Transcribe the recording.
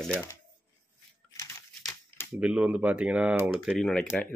இல்லையா? பில்லு வந்து பார்த்தீங்கன்னா உங்களுக்கு தெரியும்னு நினைக்கிறேன்.